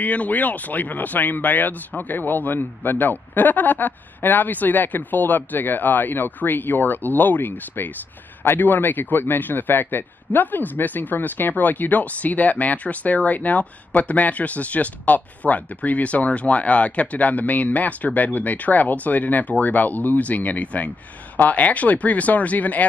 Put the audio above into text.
Ian, we don't sleep in the same beds. Okay, well then don't. And obviously that can fold up to create your loading space. I do want to make a quick mention of the fact that nothing's missing from this camper. Like, you don't see that mattress there right now, but the mattress is just up front. The previous owners kept it on the main master bed when they traveled, so they didn't have to worry about losing anything. Actually, previous owners even added